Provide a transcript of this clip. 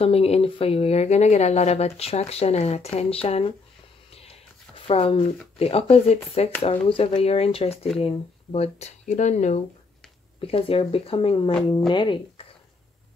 Coming in for you. You're gonna get a lot of attraction and attention from the opposite sex or whoever you're interested in, but you don't know because you're becoming magnetic.